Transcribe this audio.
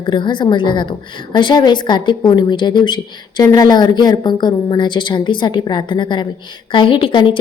ग्रह समजला जातो. अशा वेळेस कार्तिक पौर्णिमेच्या दिवशी चंद्राला अर्घ्य अर्पण करून मनाच्या शांतीसाठी प्रार्थना करावी. काही ठिकाणी.